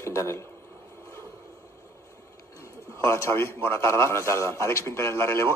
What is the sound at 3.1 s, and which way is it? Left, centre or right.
A man's voice, left.